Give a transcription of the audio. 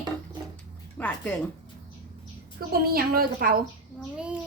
ว่าเก่ง คือบ่มีหยังเลยกระเป๋า บ่มี